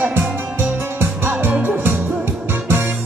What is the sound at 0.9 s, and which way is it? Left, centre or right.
Music, right.